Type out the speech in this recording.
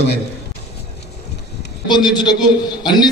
రూపొందించుటకు అన్ని.